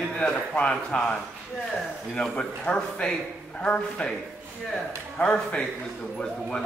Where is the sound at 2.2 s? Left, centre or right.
Centre.